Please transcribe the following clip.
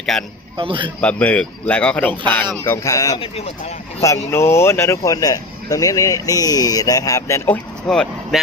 กัน ปลาหมึก ปลาหมึกแล้วก็ขนมปังตรงข้าม เป็น feel เหมือนตลาด ฝั่งนู้นนะทุกคนเนี่ยตรงนี้นี่นี่นะครับแนนโอ๊ยโทษนะ